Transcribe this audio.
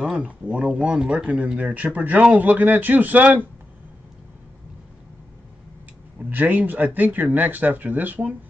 Done. 101 lurking in there. Chipper Jones looking at you, son. James, I think you're next after this one.